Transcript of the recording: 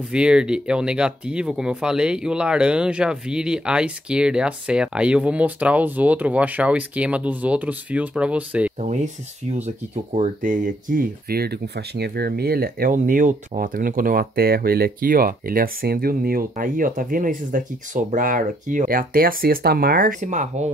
O verde é o negativo, como eu falei, e o laranja vire à esquerda, é a seta. Aí eu vou mostrar os outros, vou achar o esquema dos outros fios para você. Então esses fios aqui que eu cortei aqui, verde com faixinha vermelha, é o neutro. Ó, tá vendo quando eu aterro ele aqui, ó? Ele acende o neutro. Aí, ó, tá vendo esses daqui que sobraram aqui, ó? É até a sexta marcha. Esse marrom